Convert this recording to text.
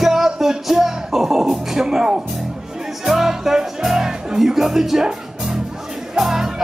Got the jack. Oh, come on. She's got the jack. You got the jack?